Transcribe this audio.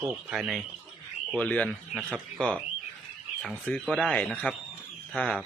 ภคภายใน ครัวเรือนนะครับ ก็ สั่งซื้อก็ได้นะครับ ถ้า